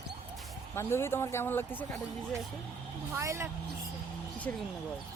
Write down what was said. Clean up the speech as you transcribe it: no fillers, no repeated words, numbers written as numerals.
বান্ধবী, তোমার কেমন লাগতেছে কাঠের ব্রিজে এসে? ভয় লাগতেছে। কিসের জন্য ভয়?